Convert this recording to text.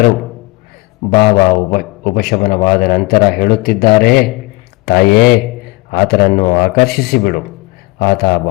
ಬಾಬಾ ಉಪಶಮನವಾದ ನಂತರ ಹೇಳುತ್ತಿದ್ದಾರೆ, ತಾಯೇ, ಆತನನ್ನು ಆಕರ್ಷಿಸಿಬಿಡು. ಆತ.